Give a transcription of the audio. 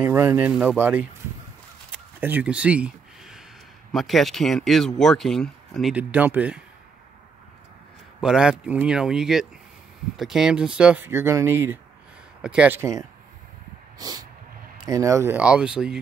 Ain't running into nobody. As you can see, my catch can is working. I need to dump it. But I have to, when you get the cams and stuff, you're going to need a catch can. And obviously you